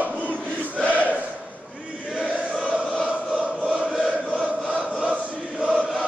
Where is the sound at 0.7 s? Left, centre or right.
Right.